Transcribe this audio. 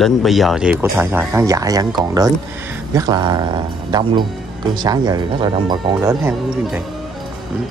Đến bây giờ thì có thể là khán giả vẫn còn đến rất là đông luôn, cứ sáng giờ rất là đông bà con đến ha quý anh chị.